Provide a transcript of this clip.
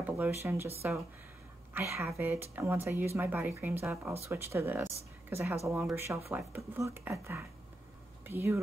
Up a lotion just so I have it. And once I use my body creams up, I'll switch to this because it has a longer shelf life. But look at that. Beautiful.